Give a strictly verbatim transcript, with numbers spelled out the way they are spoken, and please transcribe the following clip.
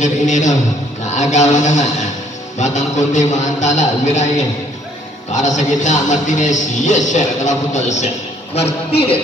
Enero, naagawan na nga. Batang Konde maantala, Wiray. Para sa gitna, Martinez. Yes, sir. Dalawang puntos. Martinez.